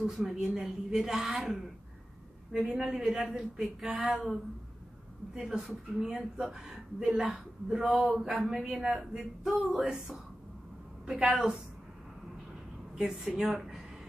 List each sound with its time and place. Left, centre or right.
0.0 s speech: centre
5.3 s speech: centre
11.2 s speech: centre
12.9 s a woman's voice: centre